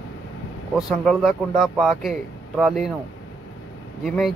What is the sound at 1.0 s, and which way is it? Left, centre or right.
A man's voice, centre.